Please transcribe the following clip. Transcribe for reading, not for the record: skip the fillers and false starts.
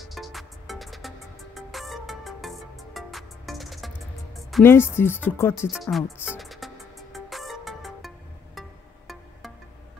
Next is to cut it out.